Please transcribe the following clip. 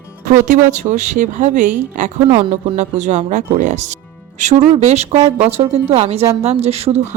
প্রতি বছর সেভাবেই এখনও অন্নপূর্ণা পুজো আমরা করে আসছি। শুরুর বেশ কয়েক বছর কিন্তু আমি জানতাম যে শুধু